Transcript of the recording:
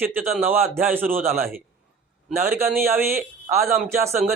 स्वच्छतेचा नवा अध्याय सुरू झाला आहे. नागरिकांनी यावेळी आज आमच्या संघ.